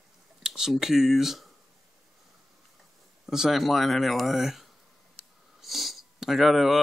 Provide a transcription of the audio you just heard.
Some keys. This ain't mine anyway. I gotta